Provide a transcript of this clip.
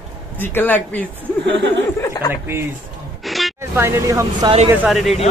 Chicken leg piece, chicken leg piece. Finally हम सारे के सारे रेडी।